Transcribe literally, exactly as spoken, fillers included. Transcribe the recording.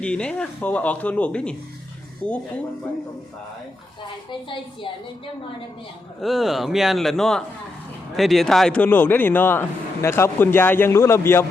ดีแน่เพราะว่าออกทั่วโลกได้นี่ ปูปูปู กายไปใส่เสียเล่นเจ้าน้อยได้เป็นอย่าง เออเมียนแหละเนาะ เทเดียไทยทั่วโลกได้นี่เนาะนะครับ คุณยายยังรู้ระเบียบ